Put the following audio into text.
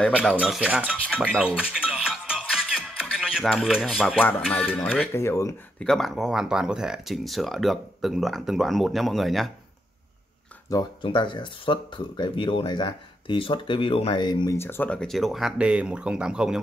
Đấy, bắt đầu nó sẽ bắt đầu ra mưa nhé. Và qua đoạn này thì nó hết cái hiệu ứng. Thì các bạn có hoàn toàn có thể chỉnh sửa được từng đoạn từng đoạn một nhé mọi người nhé. Rồi chúng ta sẽ xuất thử cái video này ra. Thì xuất cái video này mình sẽ xuất ở cái chế độ HD 1080 nhé.